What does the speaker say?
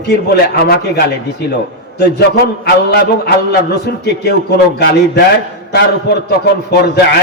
ফকির বলে আমাকে গালি দিছিল। তো যখন আল্লাহ এবং আল্লাহর রসুলকে কেউ কোনো গালি দেয়, তার উপর তখন ফরজে।